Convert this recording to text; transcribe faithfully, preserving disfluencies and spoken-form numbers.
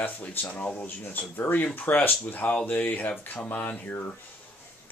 Athletes on all those units. I'm very impressed with how they have come on here.